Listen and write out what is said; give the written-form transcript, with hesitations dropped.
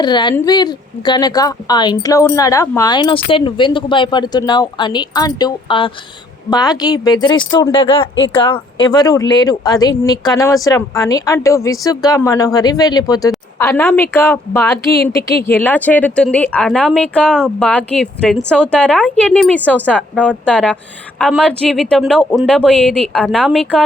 రణ్వీర్ గనక ఆ ఇంట్లో ఉన్నాడా? మా ఆయన వస్తే నువ్వెందుకు భయపడుతున్నావు అని అంటూ ఆ బాగి బెదిరిస్తూ ఉండగా ఇక ఎవరు లేరు, అది నీకు అనవసరం అని అంటూ విసుగ్గా మనోహరి వెళ్ళిపోతుంది. అనామిక బాగి ఇంటికి ఎలా చేరుతుంది? అనామిక బాగి ఫ్రెండ్స్ అవుతారా, ఎనిమీస్ అవుతారా? అమర్ జీవితంలో ఉండబోయేది అనామిక.